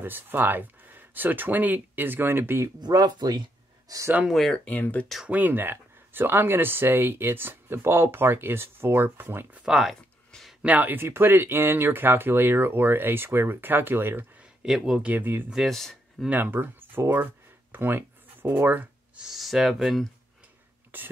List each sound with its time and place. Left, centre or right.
0.0 s speech: right
4.6 s speech: left
5.3 s speech: right
9.7 s speech: centre
10.6 s speech: right
14.6 s speech: centre
15.0 s speech: right
15.5 s speech: centre
16.3 s speech: right
19.1 s speech: centre
20.9 s speech: right